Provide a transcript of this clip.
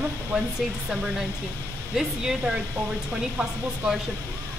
Wednesday, December 19th. This year, there are over 20 possible scholarship.